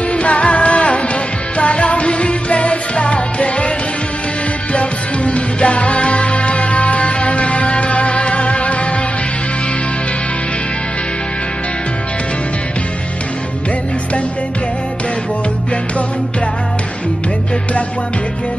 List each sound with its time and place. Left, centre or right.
0.1 s music: left
4.7 s music: left